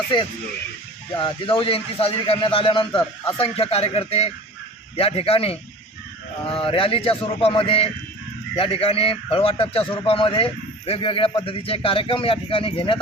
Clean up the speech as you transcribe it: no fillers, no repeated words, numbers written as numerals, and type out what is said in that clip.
तसेच जिजाऊ जयंती साजरी करण्यात आल्यानंतर असंख्य कार्यकर्ते या ठिकाणी रॅलीच्या स्वरूपामध्ये, या ठिकाणी फळवाटपच्या स्वरूपामध्ये वेगवेगळ्या पद्धतीचे कार्यक्रम या ठिकाणी घेण्यात.